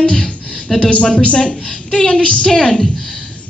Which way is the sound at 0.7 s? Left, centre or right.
Left.